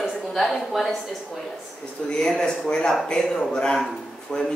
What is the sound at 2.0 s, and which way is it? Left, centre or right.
A man's voice, centre.